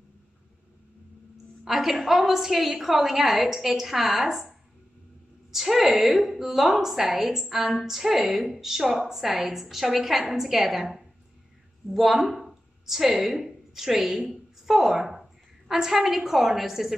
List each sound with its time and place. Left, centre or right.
1.6 s a woman's voice: centre